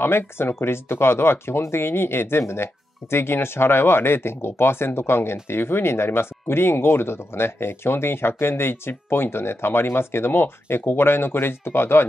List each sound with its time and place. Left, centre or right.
0.0 s speech: left